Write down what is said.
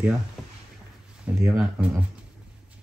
Tiếp. Tiếp nào. Ừ.